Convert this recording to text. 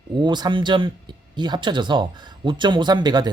53점이 합쳐져서 5.53배가.